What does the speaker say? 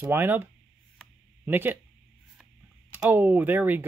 Swinub. Nickit. Oh, there we go.